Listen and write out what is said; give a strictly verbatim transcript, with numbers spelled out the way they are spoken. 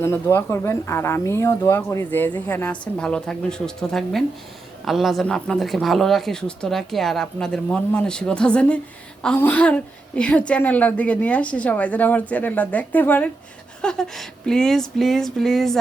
জন্য দোয়া করবেন, আর আমিও দোয়া করি যে যেখানে আছেন ভালো থাকবেন, সুস্থ থাকবেন। আল্লাহ যেন আপনাদেরকে ভালো রাখে, সুস্থ রাখে, আর আপনাদের মন মানসিকতা জানে আমার চ্যানেলটার দিকে নিয়ে আসে, সবাই যেন আমার চ্যানেলটা দেখতে পারেন। Please please please.